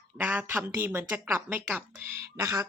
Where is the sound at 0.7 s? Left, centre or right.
Right.